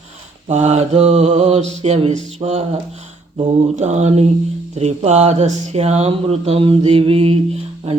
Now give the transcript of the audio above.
పాదోస్య విశ్వ భూతాని త్రిపాదస్యామృతం దివి.